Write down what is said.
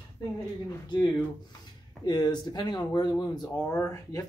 Thing that you're going to do is, depending on where the wounds are, you have